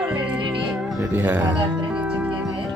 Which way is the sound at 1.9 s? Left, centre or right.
Centre.